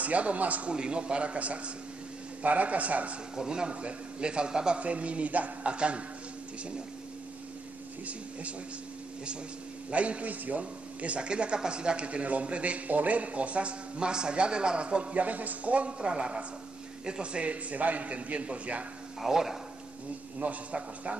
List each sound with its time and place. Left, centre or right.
0.0 s a man's voice: right
0.7 s a man's voice: right
3.3 s speech: centre
4.7 s a man's voice: right
9.8 s a man's voice: right
15.1 s a man's voice: right
16.1 s a woman's voice: centre; by 18.9 s right
19.2 s a woman's voice: centre
20.3 s a man's voice: right